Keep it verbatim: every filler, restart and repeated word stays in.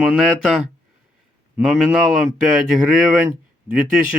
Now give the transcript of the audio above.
Монета номіналом п'ять гривень. дві тисячі.